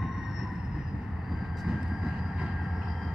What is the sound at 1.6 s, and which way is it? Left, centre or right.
Vehicle, centre.